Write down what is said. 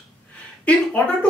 In order to